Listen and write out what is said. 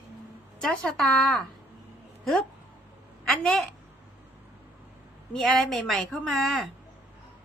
เจ้าชะตา ฮึบ อันเนี้ย มีอะไรใหม่ ๆ เข้ามา